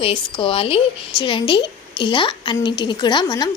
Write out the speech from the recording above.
వేసుకోవాలి. చూడండి, ఇలా అన్నింటిని కూడా మనం